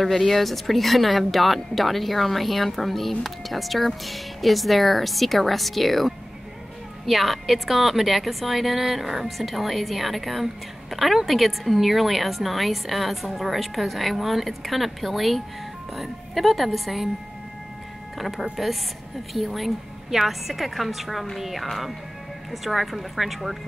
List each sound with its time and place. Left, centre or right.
0.0 s a woman's voice: centre
18.1 s a woman's voice: centre